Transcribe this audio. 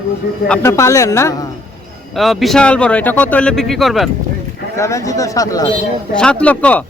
আপনি পালেন না? বিশাল বড়। এটা কত হলে বিক্রি করবেন? 7 লাখ। 7 লক্ষ।